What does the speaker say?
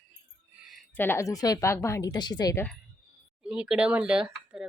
चला, अजून स्वयंपाक, भांडी तशीच आहे इथं. आणि इकडं म्हणलं तर.